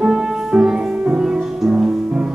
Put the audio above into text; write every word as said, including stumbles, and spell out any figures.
(no speech)